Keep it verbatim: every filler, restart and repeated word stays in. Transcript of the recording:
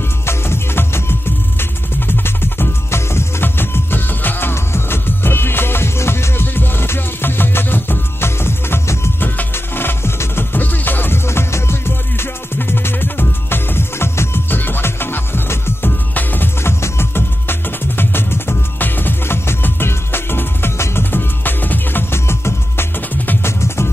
Everybody moving, everybody jumping. Everybody moving, everybody jumping.